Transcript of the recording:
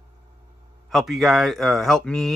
Help you guys, help me